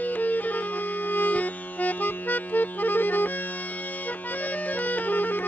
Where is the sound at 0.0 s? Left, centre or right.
Left.